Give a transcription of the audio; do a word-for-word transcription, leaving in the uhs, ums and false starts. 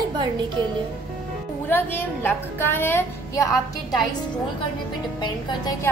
बढ़ने के लिए। पूरा गेम लक का है या आपके डाइस रोल करने पे डिपेंड करता है कि।